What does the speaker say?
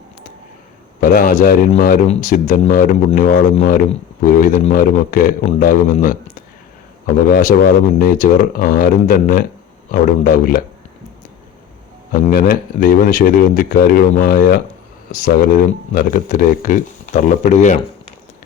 പല ആചാര്യന്മാരും സിദ്ധന്മാരും പുണ്യവാളന്മാരും പുരോഹിതന്മാരുമൊക്കെ ഉണ്ടാകുമെന്ന് അവകാശവാദം ഉന്നയിച്ചവർ ആരും തന്നെ അവിടെ ഉണ്ടാവില്ല. അങ്ങനെ ദൈവനിഷേധികളും ധിക്കാരികളുമായ സകലരും നരകത്തിലേക്ക് തള്ളപ്പെടുകയാണ്.